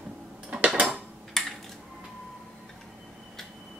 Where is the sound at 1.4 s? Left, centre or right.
Centre.